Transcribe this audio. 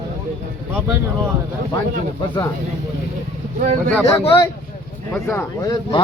550, 50, 50.